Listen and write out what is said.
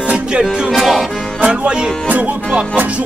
D'ici quelques mois, un loyer, deux repas par jour.